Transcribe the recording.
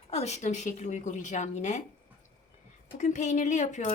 Alıştığım şekli uygulayacağım yine. Bugün peynirli yapıyorum.